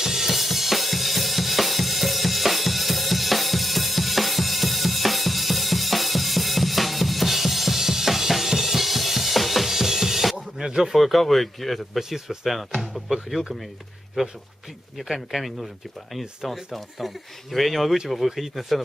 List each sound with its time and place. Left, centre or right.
0.0 s drum kit: centre
10.6 s a sound: right
10.9 s speech: centre
12.0 s speech: centre
14.2 s speech: right
15.0 s speech: centre